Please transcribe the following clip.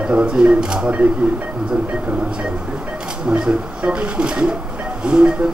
अथवा चाहिँ झापादेखि कञ्चनपुरका मान्छेहरू सबैको चाहिँ गुणस्तर।